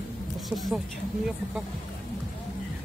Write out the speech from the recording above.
Пососать. Но я пока.